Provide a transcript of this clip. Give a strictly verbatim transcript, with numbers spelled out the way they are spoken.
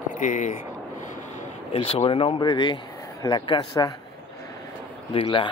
Eh, el sobrenombre de la Casa de la